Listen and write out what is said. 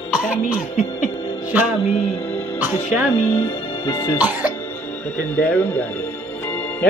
Shami. Shami. This is Shami. This is Katinderong Daddy.